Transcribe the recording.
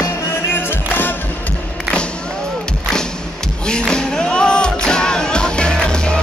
With an old time rock and